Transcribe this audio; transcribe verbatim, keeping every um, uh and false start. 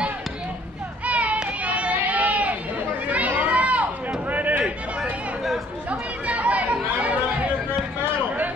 Get ready.